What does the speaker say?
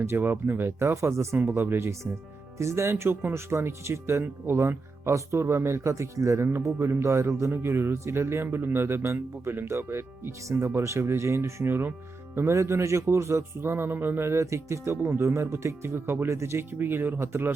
Cevabını ve daha fazlasını bulabileceksiniz. Dizide en çok konuşulan iki çiftten olan Astor ve Melkat ikililerinin bu bölümde ayrıldığını görüyoruz. İlerleyen bölümlerde ben bu bölümde ikisinin de barışabileceğini düşünüyorum. Ömer'e dönecek olursak Suzan Hanım Ömer'e teklifte bulundu. Ömer bu teklifi kabul edecek gibi geliyor.